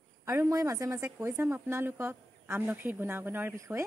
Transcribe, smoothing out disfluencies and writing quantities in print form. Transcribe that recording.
আৰু মই মাজে মাজে কৈ যাম আপোনালোকক আমলখিৰ গুণাগুণৰ বিষয়ে।